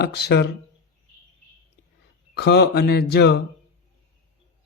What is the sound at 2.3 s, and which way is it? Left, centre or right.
A man's voice, left.